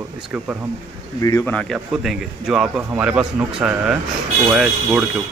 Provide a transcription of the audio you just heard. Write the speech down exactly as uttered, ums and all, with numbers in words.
इसके ऊपर हम वीडियो बना के आपको देंगे। जो आप हमारे पास नुक्स आया है वो है इस बोर्ड के ऊपर।